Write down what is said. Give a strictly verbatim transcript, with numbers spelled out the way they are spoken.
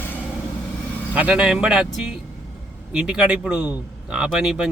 అట్లా నా ఎంబడి వచ్చి ఇంటికాడ ఇప్పుడు ఆ పని ఈ పని.